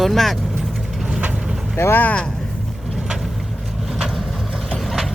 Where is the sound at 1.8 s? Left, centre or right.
Left.